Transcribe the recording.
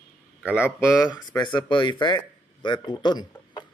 Kalau per special per effect, dia two tone.